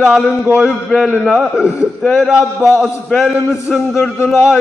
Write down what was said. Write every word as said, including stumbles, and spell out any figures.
Əlin qoyub belinə, deyir Abbas, belimi sındırdın ay.